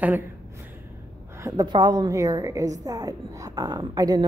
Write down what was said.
Center. The problem here is that I didn't know.